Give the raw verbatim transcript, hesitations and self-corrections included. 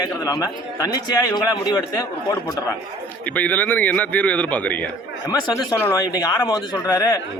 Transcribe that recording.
கேட்கறது இல்லாமல் தன்னிச்சையாக இவங்களா முடிவெடுத்து ஒரு கோடு போட்டுறாங்க. இப்போ இதுலேருந்து நீங்கள் என்ன தீர்வு எதிர்பார்க்குறீங்க? எம்எஸ் வந்து சொல்லணும். இன்னைக்கு ஆரம்பம் வந்து சொல்றாரு.